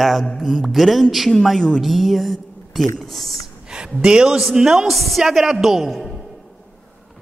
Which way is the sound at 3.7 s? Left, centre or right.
Centre.